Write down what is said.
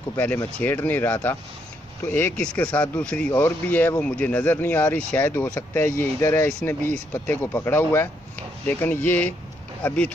को पहले मैं छेड़ नहीं रहा था। तो एक इसके साथ दूसरी और भी है, वो मुझे नज़र नहीं आ रही, शायद हो सकता है ये इधर है, इसने भी इस पत्ते को पकड़ा हुआ है, लेकिन ये अभी।